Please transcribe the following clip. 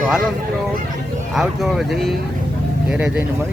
તો હાલો મિત્રો, આવજો. હવે જઈ ઘેરે જઈને મળી.